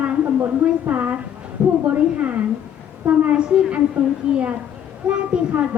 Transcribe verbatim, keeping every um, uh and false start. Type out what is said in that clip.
าลตำบลห้วยซากผู้บริหาร สมาชิกอันทรงเกียรติ และตีขาด